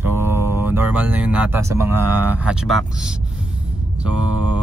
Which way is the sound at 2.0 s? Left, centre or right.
Right.